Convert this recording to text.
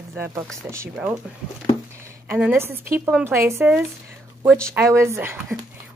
The books that she wrote. And then this is People and Places, which I was